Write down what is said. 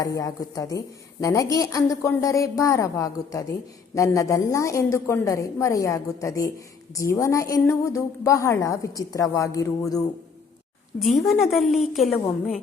ಆಗುತ್ತದೆ. ನನಗೆ ಅಂದುಕೊಂಡರೆ ಭಾರವಾಗುತ್ತದೆ, ನನ್ನದಲ್ಲ ಎಂದುಕೊಂಡರೆ ಮರೆಯಾಗುತ್ತದೆ. ಜೀವನ ಎನ್ನುವುದು ಬಹಳ ವಿಚಿತ್ರವಾಗಿರುವುದು. ಜೀವನದಲ್ಲಿ ಕೆಲವೊಮ್ಮೆ.